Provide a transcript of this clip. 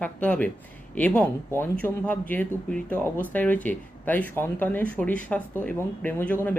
থাকতে হবে। এবং পঞ্চম ভাব যেহেতু পীড়িত অবস্থায় রয়েছে, তাই সন্তানের শরীর স্বাস্থ্য এবং প্রেমজ কোনো